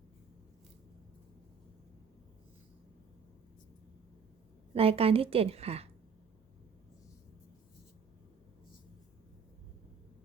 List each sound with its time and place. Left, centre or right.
4.7 s a woman's voice: right